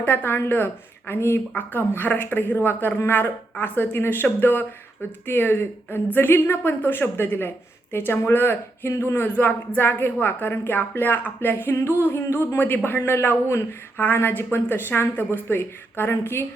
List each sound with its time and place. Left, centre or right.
0.0 s a woman's voice: left
9.2 s a woman's voice: left